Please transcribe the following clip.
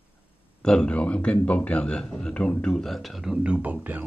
That'll do. I'm getting bogged down there. I don't do that. I don't do bogged down.